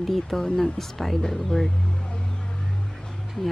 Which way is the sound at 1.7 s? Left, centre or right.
Left.